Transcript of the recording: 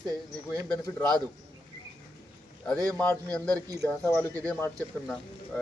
మీకు ఏం బెనిఫిట్ రాదు. అదే మాట మీ అందరికీ, భైంసా వాళ్ళకి ఇదే మాట చెప్తున్నా.